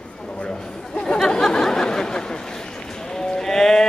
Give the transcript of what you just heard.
頑張ります。